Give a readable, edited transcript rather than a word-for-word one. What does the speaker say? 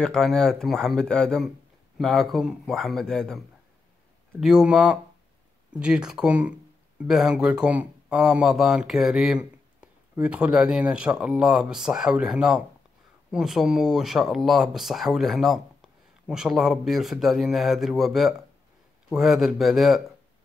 في قناة محمد آدم، معكم محمد آدم. اليوم جيت لكم باه نقول لكم رمضان كريم، ويدخل علينا إن شاء الله بالصحة والهنا، ونصوموا إن شاء الله بالصحة والهنا، وإن شاء الله ربي يرفد علينا هذا الوباء وهذا البلاء.